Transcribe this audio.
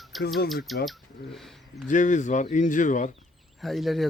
Kızılcık var, ceviz var, incir var. Ha, ileriye.